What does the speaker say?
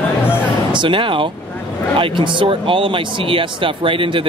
So now I can sort all of my CES stuff right into